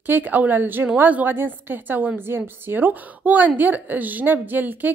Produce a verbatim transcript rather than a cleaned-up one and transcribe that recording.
الكيك اولا الجينواز، وغادي نسقيه حتى هو مزيان بال sirop، وغندير الجناب ديال الكيك.